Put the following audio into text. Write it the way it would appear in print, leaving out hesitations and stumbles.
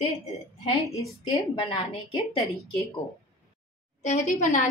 हैं इसके बनाने के तरीके को। तहरी बनाने।